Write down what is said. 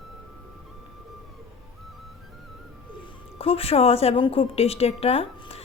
খুব সহজ এবং খুব টেস্টি একটা।